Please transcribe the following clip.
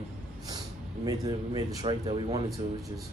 We made the strike that we wanted to. It's just.